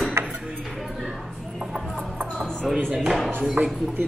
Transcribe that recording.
Bon les amis, je vais goûter.